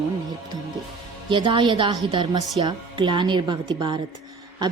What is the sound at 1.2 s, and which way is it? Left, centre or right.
Speech, centre.